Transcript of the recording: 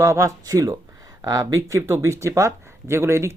পূর্বাভাস ছিল, বিক্ষিপ্ত বৃষ্টিপাত, যেগুলো এদিক।